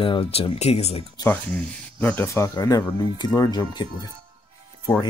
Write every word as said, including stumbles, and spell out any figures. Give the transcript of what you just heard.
Now jump kick is like fucking what the fuck? I never knew you could learn jump kick with four.